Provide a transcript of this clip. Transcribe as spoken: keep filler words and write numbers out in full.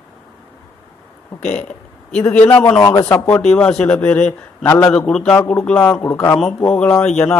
Okay, இதுக்கு என்ன பண்ணுவாங்க சப்போர்ட்டிவாக சில பேர் நல்லது கொடுத்தா கொடுக்கலாம், கொடுக்காம போகலாம். ஏன்னா